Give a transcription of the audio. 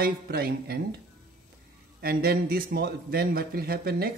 5' end, and then what will happen next?